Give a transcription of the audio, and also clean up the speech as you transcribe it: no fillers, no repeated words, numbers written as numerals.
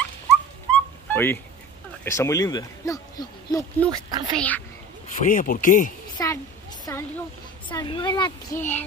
Oye, está muy linda. No, no, no, no está fea. ¿Fea? ¿Por qué? Salió de la tierra.